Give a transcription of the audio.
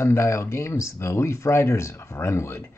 Sundial Games, the Leaf Riders of Wrenwood.